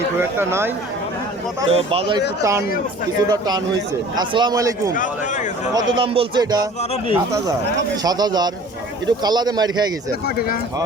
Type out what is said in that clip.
খুব একটা নাই, তো বাজার একটু টান, কিছুটা টান হয়েছে। আসসালামু আলাইকুম, কত দাম বলছে এটা? 7,000। 7,000। একটু কালারে মার খেয়ে গেছে।